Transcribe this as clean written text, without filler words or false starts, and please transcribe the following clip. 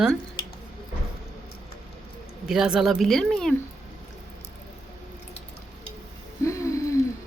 Biraz alabilir miyim?